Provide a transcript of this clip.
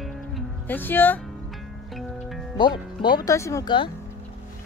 됐시요? 뭐부터 심을까?